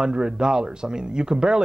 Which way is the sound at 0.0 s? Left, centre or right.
Right.